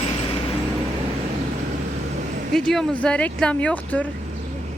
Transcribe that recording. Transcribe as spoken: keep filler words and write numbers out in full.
Videomuzda reklam yoktur.